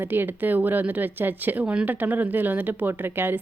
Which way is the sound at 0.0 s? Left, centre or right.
Right.